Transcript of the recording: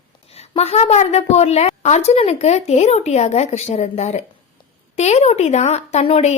மகாபாரத போர்ல அர்ஜுனனுக்கு தேரோட்டியாக கிருஷ்ணர் இருந்தாரு. தேரோட்டி தான் தன்னுடைய